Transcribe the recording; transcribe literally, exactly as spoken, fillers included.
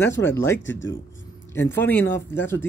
That's what I'd like to do. And funny enough, that's what these